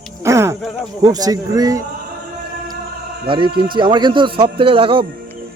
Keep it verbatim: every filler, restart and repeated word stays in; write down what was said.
খুব শীঘ্রই গাড়ি কিনছি। আমার কিন্তু সব থেকে দেখো।